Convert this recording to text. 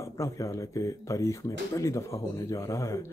अपना ख्याल है कि तारीख़ में पहली दफ़ा होने जा रहा है।